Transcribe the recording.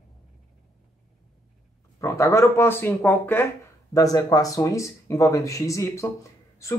Pronto, agora eu posso ir em qualquer das equações envolvendo x e y,